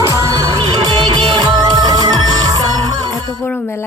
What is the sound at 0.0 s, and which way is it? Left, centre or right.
Music, right.